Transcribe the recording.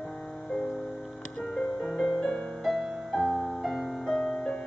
(no speech)